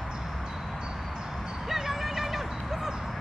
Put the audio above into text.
Ja, ja, ja, ja, ja. Kom op.